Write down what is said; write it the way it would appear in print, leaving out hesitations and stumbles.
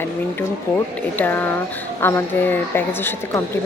Badminton court, এটা আমাদের প্যাকেজের সাথে।